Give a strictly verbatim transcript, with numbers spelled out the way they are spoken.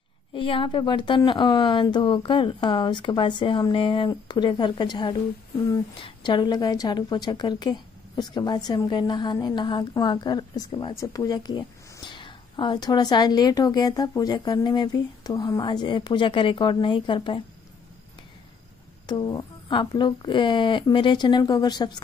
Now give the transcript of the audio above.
यहाँ पे बर्तन धोकर उसके बाद से हमने पूरे घर का झाड़ू झाड़ू लगाए, झाड़ू पोछा करके उसके बाद से हम गए नहाने। नहा वहाँ कर उसके बाद से पूजा किए। और थोड़ा सा आज लेट हो गया था पूजा करने में भी, तो हम आज पूजा का रिकॉर्ड नहीं कर पाए। तो आप लोग मेरे चैनल को अगर सब्सक्राइब।